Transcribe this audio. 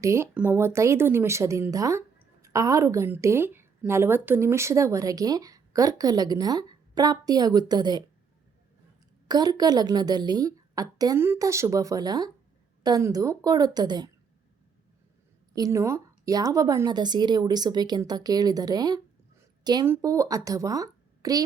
35 ನಿಮಿಷದಿಂದ 6 ಗಂಟೆ 40 ನಿಮಿಷದವರೆಗೆ ಕರ್ಕ ಲಗ್ನ ಪ್ರಾಪ್ತಿಯಾಗುತ್ತದೆ. ಕರ್ಕ ಲಗ್ನದಲ್ಲಿ ಅತ್ಯಂತ ಶುಭ ಫಲ ತಂದು ಕೊಡುತ್ತದೆ. ಇನ್ನು ಯಾವ ಬಣ್ಣದ ಸೀರೆ ಉಡಿಸಬೇಕೆಂತ ಕೇಳಿದರೆ ಕೆಂಪು ಅಥವಾ ಕ್ರೀಮ್.